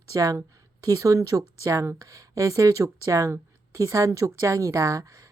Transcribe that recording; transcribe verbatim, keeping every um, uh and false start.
장, 디손 족장, 에셀 족장, 디산 족장이라.